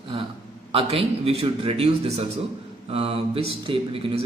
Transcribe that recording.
Again, we should reduce this also. Which table we can use?